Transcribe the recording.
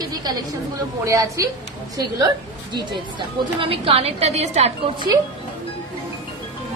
যে কালেকশন গুলো পরে আছি সেগুলোর ডিটেলসটা। প্রথমে আমি কানেরটা দিয়ে স্টার্ট করছি।